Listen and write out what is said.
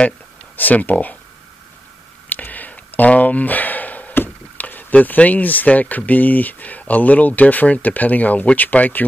Simple. The things that could be a little different depending on which bike you're